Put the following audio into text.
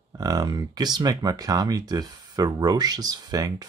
Gizmek Makami, the Ferocious Fanged